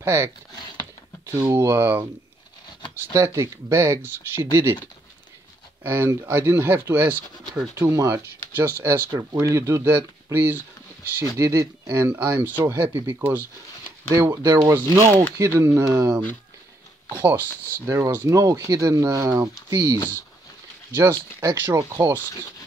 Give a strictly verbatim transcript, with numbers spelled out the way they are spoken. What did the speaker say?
Packed to uh, static bags, she did it. And I didn't have to ask her too much. Just ask her, will you do that, please? She did it, and I'm so happy because there, there was no hidden um, costs. There was no hidden uh, fees, just actual cost.